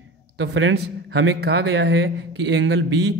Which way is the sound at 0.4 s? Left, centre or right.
Right.